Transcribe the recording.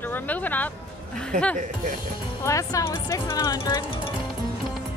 We're moving up. Last time was 6 and 100.